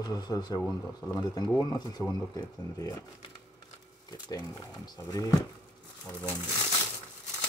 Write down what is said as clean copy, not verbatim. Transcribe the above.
Ese es el segundo, solamente tengo uno, es el segundo que tendría, que tengo. Vamos a abrir por dónde.